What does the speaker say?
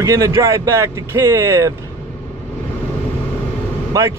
We're gonna drive back to camp. Mike,